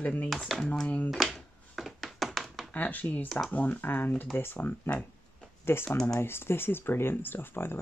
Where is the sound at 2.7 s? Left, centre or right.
Left.